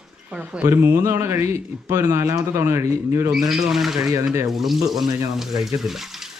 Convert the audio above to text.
കുഴപ്പമില്ല. ഒരു 3 തവണ കഴുകി, ഇപ്പോൾ ഒരു 4-ാമത്തെ തവണ കഴുകി, ഇനി ഒരു 1-2 തവണ കഴുകി അതിന്റെ ഉളുമ്പ് വന്നു കഴിഞ്ഞാൽ നമുക്ക് കഴിക്കത്തില്ല.